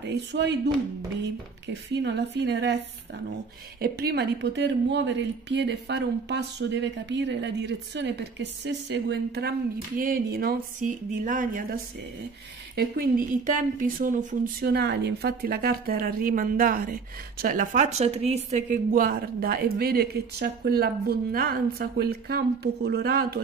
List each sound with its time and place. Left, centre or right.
0.0 s a woman's voice: right
1.7 s a woman's voice: right
3.8 s a woman's voice: right